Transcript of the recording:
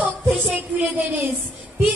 Çok teşekkür ederiz. Biz